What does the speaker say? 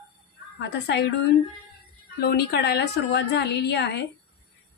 आता साईडून लोणी कढायला सुरुवात झालेली आहे.